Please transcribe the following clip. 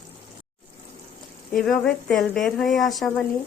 এভাবে তেল বের হয়ে আসা মানে।